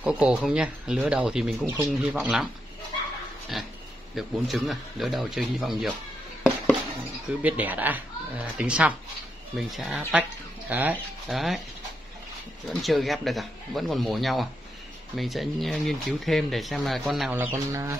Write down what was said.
Có cổ không nhé, lứa đầu thì mình cũng không hy vọng lắm. Được 4 trứng rồi, lứa đầu chưa hy vọng nhiều. Cứ biết đẻ đã, tính sau. Mình sẽ tách. Đấy, đấy. Vẫn chưa ghép được à, vẫn còn mổ nhau à. Mình sẽ nghiên cứu thêm để xem là con nào là con.